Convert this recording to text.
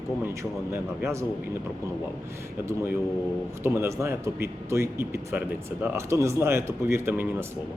Нікому нічого не нав'язував і не пропонував. Я думаю, хто мене знає, то той і підтвердить це. Да? А хто не знає, то повірте мені на слово.